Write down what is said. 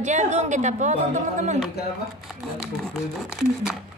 Jagung kita potong teman-teman. Ikan apa? Ikan suku itu.